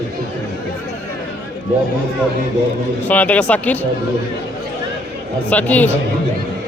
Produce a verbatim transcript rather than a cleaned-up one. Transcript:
সোনাই থেকে সাকির, সাকির।